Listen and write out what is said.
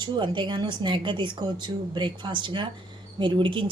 అంతేగాను స్నాక్గా తీసుకోవచ్చు, బ్రేక్ఫాస్ట్గా మీరు ఉడికించి.